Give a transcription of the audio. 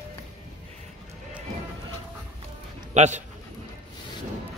Las.